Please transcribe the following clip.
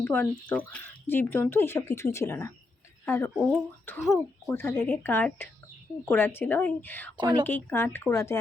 জীবজন্তু এইসব কিছুই ছিল না। আর ও তো কোথা থেকে কাঠ কুড়াচ্ছিল, ওই অনেকেই কাঠ কুড়াতে।